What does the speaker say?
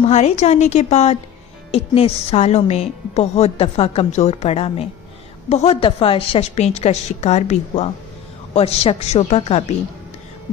तुम्हारे जाने के बाद इतने सालों में बहुत दफ़ा कमज़ोर पड़ा मैं, बहुत दफ़ा शशपेंच का शिकार भी हुआ और शक शोभा का भी।